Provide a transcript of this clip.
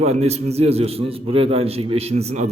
Anne isminizi yazıyorsunuz. Buraya da aynı şekilde eşinizin adını.